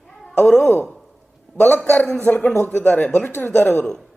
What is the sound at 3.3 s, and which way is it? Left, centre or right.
Speech, left.